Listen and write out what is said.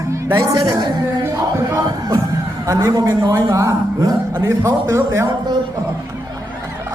ได้เสื้อแดง แดงนี่เอาไปก่อน อันนี้โมเมนต์น้อยมา อันนี้เท้าเติบแล้ว เติบ